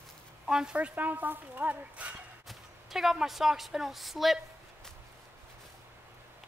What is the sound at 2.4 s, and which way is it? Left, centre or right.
A woman's voice, centre.